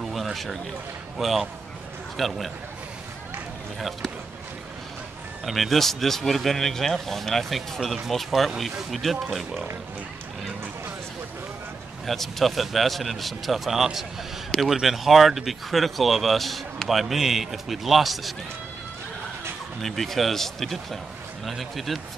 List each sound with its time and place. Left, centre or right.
0.0 s a sound: centre
1.1 s speech: centre
5.4 s speech: centre
12.1 s speech: centre
19.8 s speech: centre